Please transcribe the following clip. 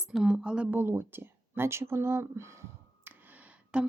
Але болоті, наче воно там.